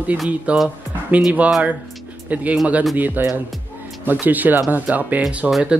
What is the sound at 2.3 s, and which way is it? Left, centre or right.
Speech, right.